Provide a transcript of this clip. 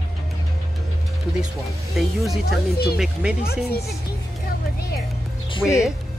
To this one. They use it, I mean, to make medicines. Over there. Where?